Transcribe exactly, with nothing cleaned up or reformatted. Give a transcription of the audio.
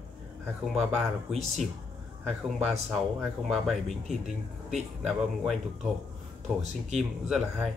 hai không ba ba là Quý Sửu, hai không ba sáu, hai không ba bảy Bính Thìn Đinh Tỵ, nạp âm ngũ hành thuộc thổ, thổ sinh kim cũng rất là hay.